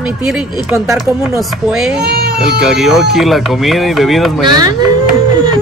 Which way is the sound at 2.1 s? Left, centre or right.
Right.